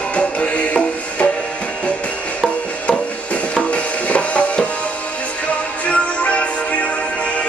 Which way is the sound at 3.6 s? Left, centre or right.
Left.